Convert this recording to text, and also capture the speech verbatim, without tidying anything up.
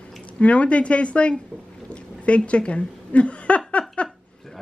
You know what they taste like? Fake chicken.